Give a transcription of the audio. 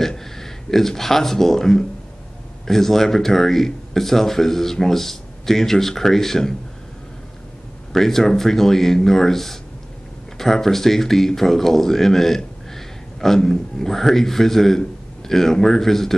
It is possible, and his laboratory itself is his most dangerous creation. Brainstorm frequently ignores proper safety protocols in it. Unwary visit to